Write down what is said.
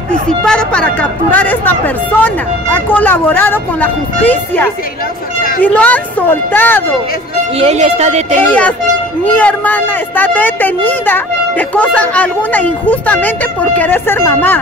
Participado para capturar a esta persona, ha colaborado con la justicia y lo han soltado. Y ella está detenida. Mi hermana está detenida de cosa alguna injustamente por querer ser mamá.